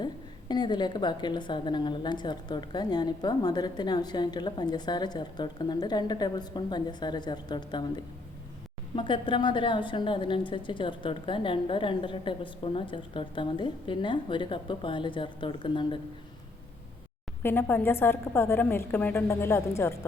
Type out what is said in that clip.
ഇനി ഇതിലേക്ക് ബാക്കിയുള്ള സാധനങ്ങളെല്ലാം ചേർത്ത് കൊടുക്കുക. ഞാനിപ്പോൾ മധുരത്തിന് ആവശ്യമായിട്ടുള്ള പഞ്ചസാര ചേർത്ത് കൊടുക്കുന്നുണ്ട്. 2 ടേബിൾ സ്പൂൺ പഞ്ചസാര ചേർത്ത് കൊടുത്താൽ മതി. നമുക്ക് എത്ര മധുരം ആവശ്യമുണ്ടോ അതിനനുസരിച്ച് ചേർത്ത് കൊടുക്കാം. 2-ഓ 2.5 ടേബിൾ സ്പൂണോ ചേർത്ത് കൊടുത്താൽ മതി. പിന്നെ 1 കപ്പ് പാല് ചേർത്ത് കൊടുക്കുന്നുണ്ട്. പിന്നെ പഞ്ചസാരക്ക് പകരം മിൽക്ക് മെയ്ഡ് ഉണ്ടെങ്കിൽ അതും ചേർത്ത്.